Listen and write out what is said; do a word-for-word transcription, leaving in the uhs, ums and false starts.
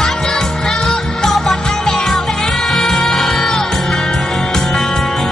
Có bọn ai mèo.